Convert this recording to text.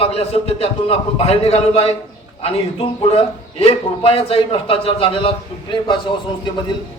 लागले असेल तर त्यातून आपण बाहेर निघालेलो आहे आणि इथून पुढं एक रुपयाचाही भ्रष्टाचार झालेला पिंपरी विकास सेवा संस्थेमधील.